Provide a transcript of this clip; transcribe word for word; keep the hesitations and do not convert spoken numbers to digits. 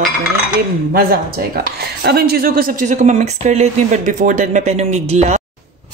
बनेंगे, मज़ा आ जाएगा। अब इन चीज़ों को, सब चीज़ों को मैं मिक्स कर लेती हूँ, but before that मैं पहनूंगी ग्लव्स।